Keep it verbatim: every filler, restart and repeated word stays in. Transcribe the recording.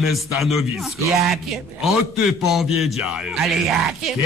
Stanowisko. Jakie? Odpowiedzialne. Ale jakie?